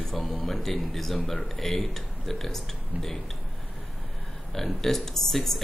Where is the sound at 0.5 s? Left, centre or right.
Centre.